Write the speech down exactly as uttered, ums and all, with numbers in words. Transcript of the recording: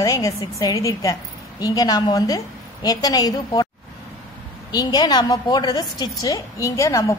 இங்கே சிக்ஸ் எழுதியிருக்கேன். இங்கே நாம் வந்து எத்தனை இது போ இங்கே நம்ம போடுறது ஸ்டிச்சு, இங்கே நம்ம.